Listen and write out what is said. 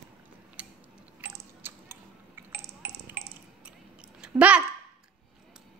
Back.